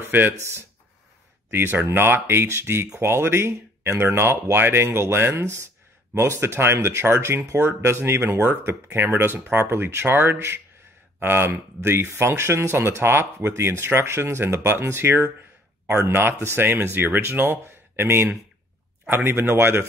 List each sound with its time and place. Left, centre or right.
0.4 s speech: right